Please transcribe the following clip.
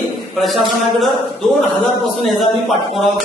प्रशासनाकडे 2000 पासून ह्याचा मी पाठपुरावा.